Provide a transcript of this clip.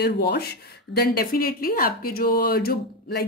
Wash, then definitely आपके जो like.